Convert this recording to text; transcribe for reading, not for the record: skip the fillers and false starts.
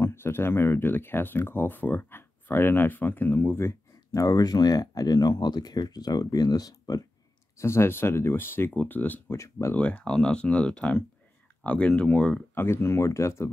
So today I'm going to do the casting call for Friday Night Funkin', the movie. Now originally I didn't know all the characters that would be in this, but since I decided to do a sequel to this, which by the way I'll announce another time, I'll get into more depth.